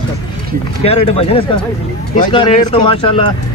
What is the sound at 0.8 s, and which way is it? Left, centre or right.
Speech, centre.